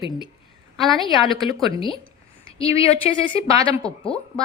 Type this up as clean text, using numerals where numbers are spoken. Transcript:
పిండి, అలానే యాలకులు కొన్ని. ఇవి వచ్చేసేసి బాదం పప్పు.